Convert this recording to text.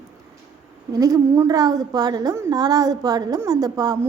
இன்னைக்கு மூன்றாவது பாடலும் நாலாவது பாடலும் அந்த.